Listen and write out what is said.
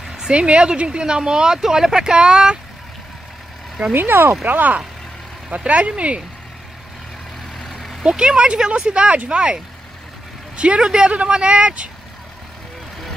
Sem medo de inclinar a moto, olha pra cá. Pra mim não, pra lá. Pra trás de mim. Um pouquinho mais de velocidade, vai. Tira o dedo da manete.